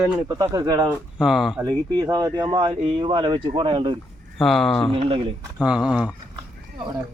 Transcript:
ഇപ്പൊ തക്കക്കേടാണ്. അല്ലെങ്കിൽ ഇപ്പൊ ഈ സമയത്ത് ഞാൻ ഈ വല വെച്ച് കൊടയേണ്ടി വരും. ഉണ്ടെങ്കിലേ. ആ ആ.